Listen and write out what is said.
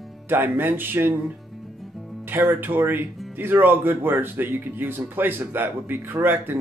Dimension, territory. These are all good words that you could use in place of that, would be correct and